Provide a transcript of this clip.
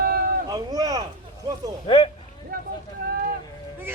아, 웅호야 좋았어. 네.